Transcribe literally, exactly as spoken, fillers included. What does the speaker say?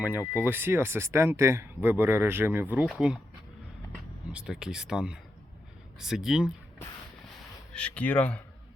В полосі, асистенти, вибори режимів руху. Ось такий стан сидінь, шкіра.